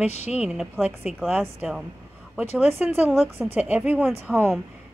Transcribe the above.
Machine in a plexiglass dome, which listens and looks into everyone's home.